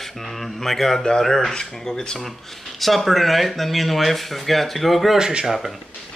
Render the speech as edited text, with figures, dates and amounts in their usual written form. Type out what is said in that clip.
And my goddaughter are just gonna go get some supper tonight. And then me and the wife have got to go grocery shopping.